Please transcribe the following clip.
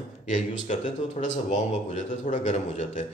या यूज़ करते हैं तो थोड़ा सा वार्म अप हो जाता है, थोड़ा गर्म हो जाता है।